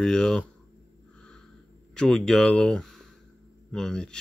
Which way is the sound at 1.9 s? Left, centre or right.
Centre.